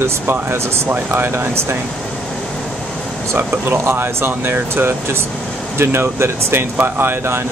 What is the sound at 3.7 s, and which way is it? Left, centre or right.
Speech, right.